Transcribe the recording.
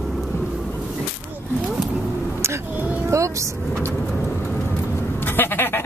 Oops.